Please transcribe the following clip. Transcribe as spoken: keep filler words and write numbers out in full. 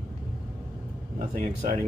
Nothing exciting.